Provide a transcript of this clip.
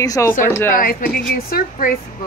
Sopa siya. Surprise. Magiging surprise.